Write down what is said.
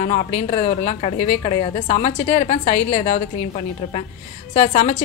அப்படின்றதெல்லாம் கிடையவே கிடையாது. சமைச்சிட்டே இருப்பேன், சைடில் ஏதாவது க்ளீன் பண்ணிகிட்ருப்பேன். ஸோ சமைச்சு.